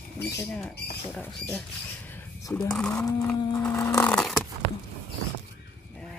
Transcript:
Ini kayaknya sudah mau. Ya.